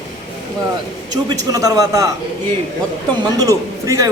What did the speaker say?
చూపించుకున్న తర్వాత ఈ మొత్తం మందులు ఫ్రీగా.